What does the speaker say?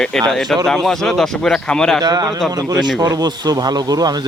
এটার দামও আসলে দর্শক ভাইরা খামারে আসার পরে দরদাম করে নিবে। সর্বোচ্চ ভালো গরু আমি।